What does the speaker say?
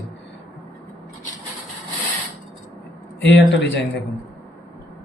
এই একটা ডিজাইন দেখুন।